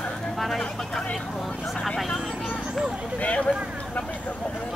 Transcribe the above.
Para yung pagka-click mo, saka tayo.